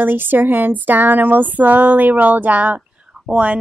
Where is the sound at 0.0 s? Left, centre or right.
Right.